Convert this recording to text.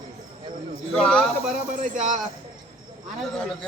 బరాబర్ అయితే.